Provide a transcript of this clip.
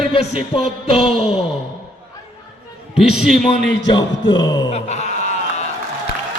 বেশি পদ্ম, পিসিমণি জব্দ।